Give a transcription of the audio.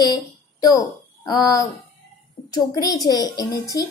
તો છોકરી છે એને છીંક.